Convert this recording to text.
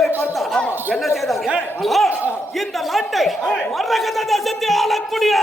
பார்த்தார். என்ன செய்தார்? ஆனால் இந்த நாட்டை மரகத தேசத்தை ஆளக்கூடிய.